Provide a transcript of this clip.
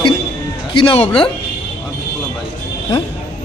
কি নাম আপনার? বিপ্লব বাড়ি। হ্যাঁ।